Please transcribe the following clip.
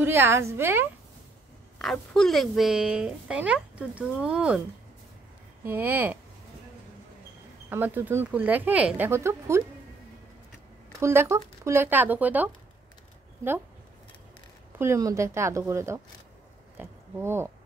ঘুরে আসবে আর ফুল দেখবে, তাই না তুতুন? হ্যাঁ, আমার তুতুন ফুল দেখে। দেখো তো ফুল, ফুল দেখো, ফুল একটা আদো করে দাও, দাও ফুলের মধ্যে একটা আদো করে দাও, দেখো।